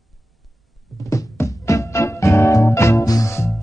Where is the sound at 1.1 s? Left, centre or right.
Left.